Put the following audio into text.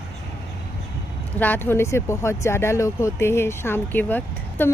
रात होने से बहुत ज़्यादा लोग होते हैं शाम के वक्त। तो।